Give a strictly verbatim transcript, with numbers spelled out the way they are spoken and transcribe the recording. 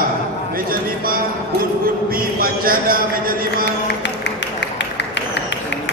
Meja lima, Bun Bun B Macada, meja lima.